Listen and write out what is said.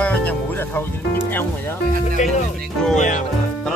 Nhà mũi là thôi như eo mày đó.